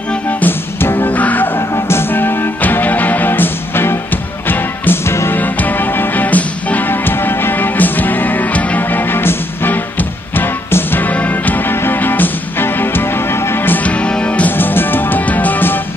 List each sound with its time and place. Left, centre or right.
0.1 s music: left
1.1 s music: left
13.8 s music: left
14.5 s music: left